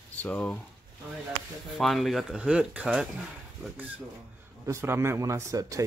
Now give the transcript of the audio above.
So finally got the hood cut. Looks, this is what I meant when I said take.